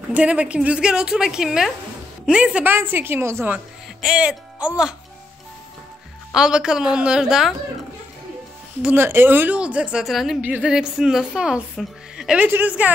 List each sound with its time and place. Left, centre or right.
0.1 s a woman's voice: centre
2.6 s a woman's voice: right
4.0 s speech: centre
6.3 s a woman's voice: centre
8.9 s a woman's voice: right
9.6 s a woman's voice: centre
10.0 s a woman's voice: centre
12.4 s a woman's voice: right